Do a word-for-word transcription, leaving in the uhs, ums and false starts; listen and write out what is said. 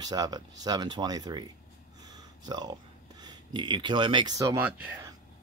Seven, seven twenty-three. So you, you can only make so much.